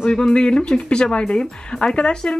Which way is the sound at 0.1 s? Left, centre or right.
Left.